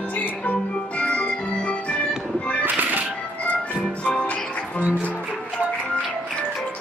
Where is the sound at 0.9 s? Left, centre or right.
Left.